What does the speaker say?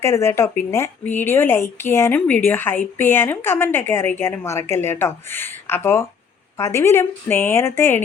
മറക്കരുത് കേട്ടോ. പിന്നെ വീഡിയോ ലൈക്ക് ചെയ്യാനും വീഡിയോ ഹൈപ്പ് ചെയ്യാനും കമൻറ്റൊക്കെ അറിയിക്കാനും മറക്കല്ലേ കേട്ടോ. അപ്പോൾ പതിവിലും നേരത്തെ.